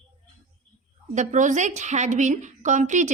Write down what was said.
The project had been completed.